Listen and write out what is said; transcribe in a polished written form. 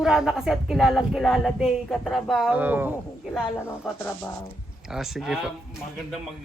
Na kasi at kilalang kilala day katrabaho. Kilala ng katrabaho. Ah, sige po. Magandang.